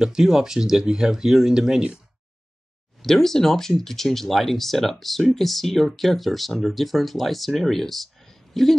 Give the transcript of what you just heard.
A few options that we have here in the menu. There is an option to change lighting setup so you can see your characters under different light scenarios. You can